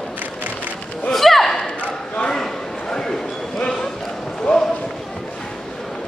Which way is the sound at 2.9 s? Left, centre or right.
Centre.